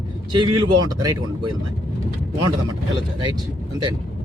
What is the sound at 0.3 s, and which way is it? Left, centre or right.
A man's voice, centre.